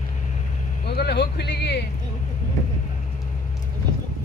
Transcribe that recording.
ওইগুলো হুক খুলে গিয়ে।